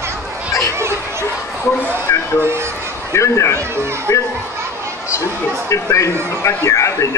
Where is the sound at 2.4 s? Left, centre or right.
Right.